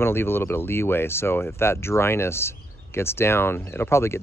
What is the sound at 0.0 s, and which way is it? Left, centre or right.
Speech, centre.